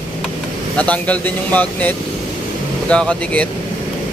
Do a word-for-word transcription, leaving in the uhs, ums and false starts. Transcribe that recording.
Natanggal din yung magnet. Pagkakadikit.